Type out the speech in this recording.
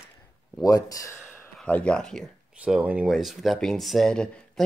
what I got here. So anyways, with that being said,